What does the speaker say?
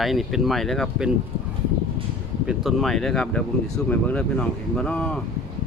นี่เป็นไม้เลยครับ เป็นต้นไม้เลยครับเดี๋ยวผมจะซูมให้เบิ่งเด้อพี่น้องเห็นบ่น้อ